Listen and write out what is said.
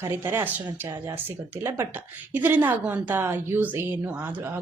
ಕರೀತಾರೆ. ಅಷ್ಟು ನಂಗೆ ಜಾಸ್ತಿ ಗೊತ್ತಿಲ್ಲ. ಬಟ್ ಇದರಿಂದ ಆಗುವಂಥ ಯೂಸ್ ಏನು, ಆದರೂ.